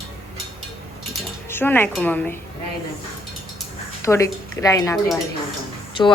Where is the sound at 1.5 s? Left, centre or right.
Centre.